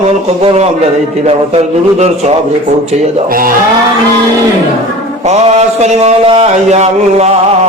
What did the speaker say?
কবর আমরা এই তিলাওয়াতের দুরুদের সওয়াব রে পৌঁছিয়ে দাও। আমিন। খাস করে মাওলা, ইয়া আল্লাহ।